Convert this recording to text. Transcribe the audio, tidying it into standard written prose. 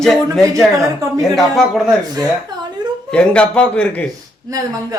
ஒண்ணும் பெரிய கலர் கம்மி. எங்க அப்பா கூட தான் இருக்குது. எங்க அப்பாவுக்கும் இருக்கு. என்ன அது மங்கா?